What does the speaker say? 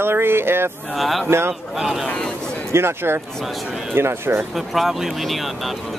Hillary if... No? I don't know. You're not sure? I'm not sure yet. You're not sure. But probably leaning on not voting.